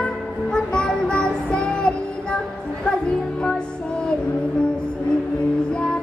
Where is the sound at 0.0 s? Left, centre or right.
Centre.